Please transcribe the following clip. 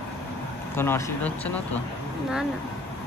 কোনো অসুবিধা হচ্ছে না তো? না না।